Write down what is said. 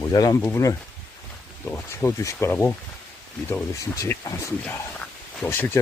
모자란 부분을 또 채워주실 거라고 믿어 의심치 않습니다. 또 실제로.